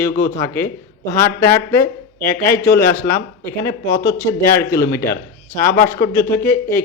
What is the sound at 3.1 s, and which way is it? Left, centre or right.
Speech, left.